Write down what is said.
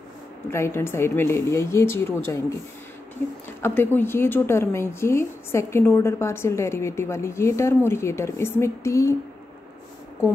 Right hand side में ले लिया, ये जीरो हो जाएंगे, ठीक है। अब देखो ये जो टर्म है ये second order partial derivative वाली ये टर्म और ये टर्म, इसमें टी।